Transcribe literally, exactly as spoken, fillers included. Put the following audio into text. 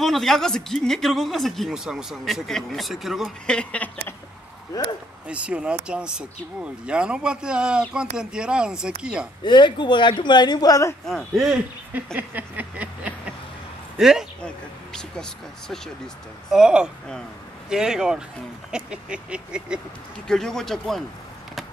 Bono tiga goseki ng'ekero goseki. Musa musa musa kerogo musa kerogo. Isio na chance kibuli. Ya no bwate uh, content era nsekia. Eh, kubwa gaki muraini bwana. Ah. Eh. Eh? Suka suka social distance. Oh. Ah. Eh, gono. Kikerio gocha kwani.